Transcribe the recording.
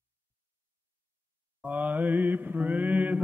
I pray.